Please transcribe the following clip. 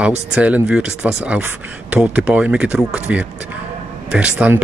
Auszählen würdest, was auf tote Bäume gedruckt wird, wär's dann